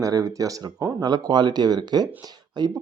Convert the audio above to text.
நிறைய வித்தியாசம் இருக்கும். நல்ல குவாலிட்டியாகவும் இருக்குது. இப்போ.